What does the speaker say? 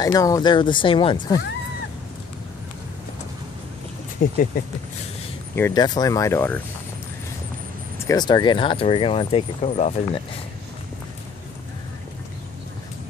I know they're the same ones. You're definitely my daughter. It's going to start getting hot to where you're going to want to take your coat off, isn't it?